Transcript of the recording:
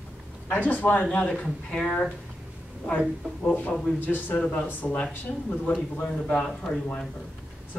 I just wanted now to compare what we've just said about selection with what you've learned about Hardy-Weinberg. So